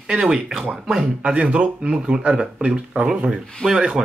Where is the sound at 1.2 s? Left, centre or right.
Right.